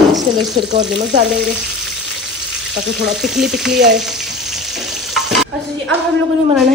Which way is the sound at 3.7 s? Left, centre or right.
Right.